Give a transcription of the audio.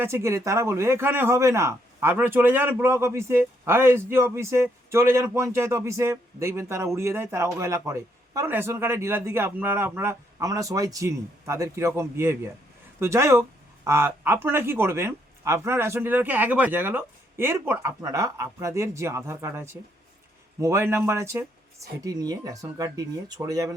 কাছে গেলে তারা বলবে এখানে হবে না, আপনারা চলে যান ব্লক অফিসে, এসডি অফিসে, চলে যান পঞ্চায়েত অফিসে। দেখবেন তারা উড়িয়ে দেয়, তারা অবহেলা করে। কারণ রেশন কার্ডের ডিলার দিকে আমরা সবাই চিনি তাদের কীরকম বিহেভিয়ার। তো যাই হোক, আপনারা কী করবেন, আপনার রেশন ডিলারকে একবার যা গেল, এরপর আপনারা আপনাদের যে আধার কার্ড আছে, মোবাইল নাম্বার আছে, সেটি নিয়ে, রেশন কার্ডটি নিয়ে চলে যাবেন।